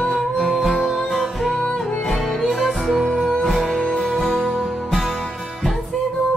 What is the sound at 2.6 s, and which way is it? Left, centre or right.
Music, centre.